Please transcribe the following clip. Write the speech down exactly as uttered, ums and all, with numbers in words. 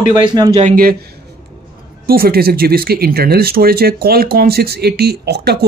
Device में हम जाएंगे। To fifty six G B इसकी इंटरनल स्टोरेज है, Qualcomm six eighty octa.